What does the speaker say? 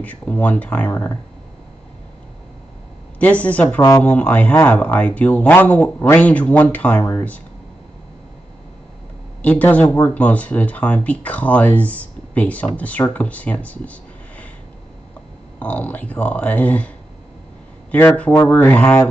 One-timer. This is a problem I have. I do long range one-timers. It doesn't work most of the time because based on the circumstances. Oh my god. Derek Forber had